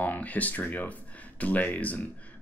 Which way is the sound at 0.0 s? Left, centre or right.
Left.